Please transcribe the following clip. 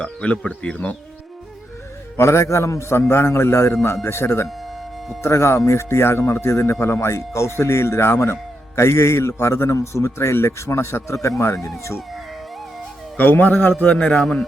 വെളിപ്പെടുത്തിയിരുന്നു. വളരെക്കാലം സന്താനങ്ങളില്ലാതിരുന്ന ദശരഥൻ പുത്രകാമേഷ്ടിയാഗം നടത്തിയതിന്റെ ഫലമായി കൗസല്യയിൽ രാമനും കൈകേയിയിൽ ഭരതനും സുമിത്രയിൽ ലക്ഷ്മണ ശത്രുഘ്നന്മാരും ജനിച്ചു. കൗമാരകാലത്ത് തന്നെ രാമൻ